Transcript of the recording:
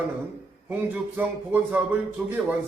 홍주읍성 복원사업을 조기에 완성.